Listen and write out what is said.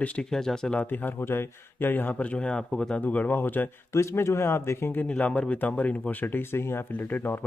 District है, जैसे लातेहार हो जाए या यहाँ पर जो है आपको बता दूँ गढ़वा हो जाए, तो इसमें जो है आप देखेंगे नीलांबर पीताम्बर यूनिवर्सिटी से ही एफिलिएटेड नॉर्मल।